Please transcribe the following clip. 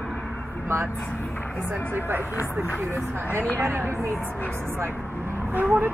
Mutts, essentially, but he's the cutest. Anybody who meets Moose is like, I want to